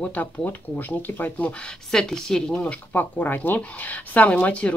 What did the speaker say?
Подкожники, поэтому с этой серии немножко поаккуратнее. Самый матирующий.